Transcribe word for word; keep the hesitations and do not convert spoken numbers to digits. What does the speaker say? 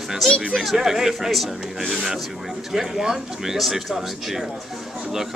Defensively makes a big difference. I mean, I didn't have to make too many, uh, too many saves tonight. They, good luck.